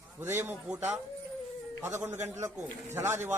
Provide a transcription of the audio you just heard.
ఉదయము పూట 11 గంటలకు జలాది.